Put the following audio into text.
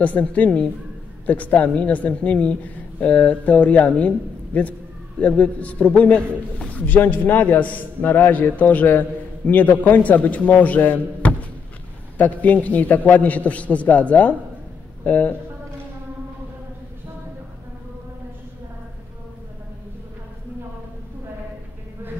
Następnymi tekstami, następnymi teoriami, więc jakby spróbujmy wziąć w nawias na razie to, że nie do końca być może tak pięknie i tak ładnie się to wszystko zgadza.